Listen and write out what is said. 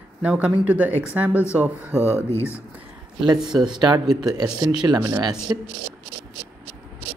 Now coming to the examples of these, let's start with the essential amino acid.